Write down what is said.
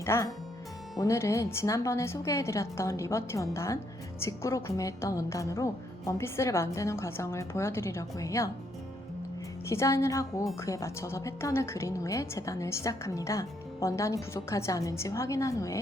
오늘은 지난번에 소개해드렸던 리버티 원단, 직구로 구매했던 원단으로 원피스를 만드는 과정을 보여드리려고 해요. 디자인을 하고 그에 맞춰서 패턴을 그린 후에 재단을 시작합니다. 원단이 부족하지 않은지 확인한 후에